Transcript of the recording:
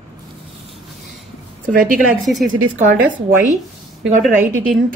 So vertical axis is, it is called as y. We got to write it in